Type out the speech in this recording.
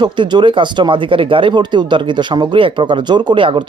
শক্তির জোরে কাস্টম আধিকারিক গাড়ি ভর্তি উদ্ধারকৃত সামগ্রী এক প্রকার জোর করে আগরতলা।